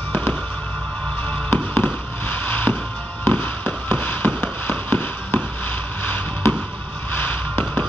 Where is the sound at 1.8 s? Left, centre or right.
Left.